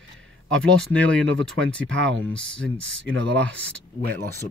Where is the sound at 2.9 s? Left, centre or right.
Right.